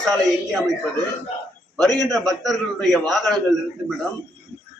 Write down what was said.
சாலை எங்கே அமைப்பது, வருகின்ற பக்தர்களுடைய வாகனங்கள் நிறுத்துமிடம்.